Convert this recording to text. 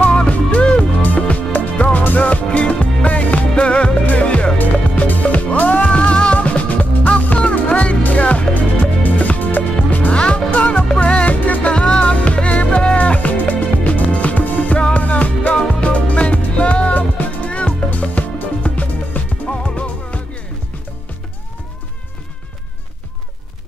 Gonna do? Gonna keep making love to you. Oh, I'm gonna break you. I'm gonna break you down, baby. Gonna make love to you all over again.